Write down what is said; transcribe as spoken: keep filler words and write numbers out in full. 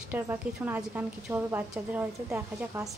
বা কিছু নাচ গান কিছু হবে বাচ্চাদের হয়তো, দেখা যাক। আস।